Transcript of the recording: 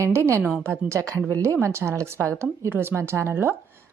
అండి, నేను పద్మజ ఖండవిల్లి. మన ఛానల్కి స్వాగతం. ఈరోజు మన ఛానల్లో